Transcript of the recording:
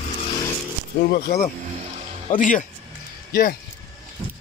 Dur bakalım. Hadi gel. Gel.